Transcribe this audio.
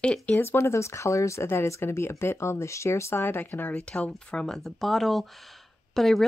It is one of those colors that is going to be a bit on the sheer side. I can already tell from the bottle, but I really